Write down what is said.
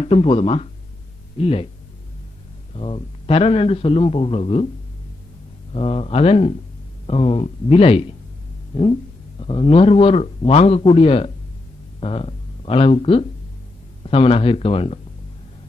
மட்டும் போதுமா? இல்லை. தரன் என்று சொல்லும் பொழுது அதன் விலை நுகர்வோர் வாங்கக்கூடிய அளவுக்கு சமனாக இருக்க வேண்டும்.